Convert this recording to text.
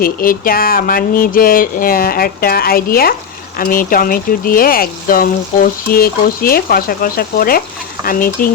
এটা আমার নিজের একটা আইডিয়া। আমি টমেটো দিয়ে একদম কষিয়ে কষিয়ে কষা কষা করে আমি।